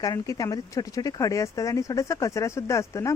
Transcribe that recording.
कारण की त्यामध्ये छोटे छोटे खडे असतात आणि थोडासा कचरासुद्धा असतो ना.